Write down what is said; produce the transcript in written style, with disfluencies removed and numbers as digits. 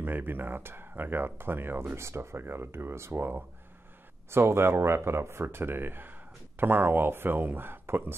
Maybe not. I got plenty of other stuff I got to do as well. So that'll wrap it up for today. Tomorrow I'll film putting